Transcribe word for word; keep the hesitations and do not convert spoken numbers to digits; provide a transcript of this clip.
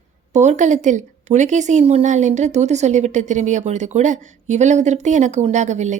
போர்க்களத்தில் புலிகேசியின் முன்னால் நின்று தூது சொல்லிவிட்டு திரும்பிய பொழுது கூட இவ்வளவு திருப்தி எனக்கு உண்டாகவில்லை.